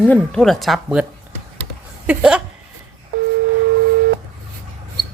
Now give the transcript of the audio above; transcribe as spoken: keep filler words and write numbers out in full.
เงินโทรศัพท์เบิด